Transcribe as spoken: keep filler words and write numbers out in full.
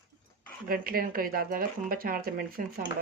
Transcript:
ಗಂಟ್ಲೇನು ಇದಾದಾಗ ತುಂಬ ಚೆನ್ನಾಗಿರುತ್ತೆ ಮೆಣಸಿನ ಸಾಂಬಾರು.